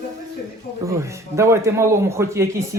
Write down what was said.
Ой, давайте малому хоч якісь.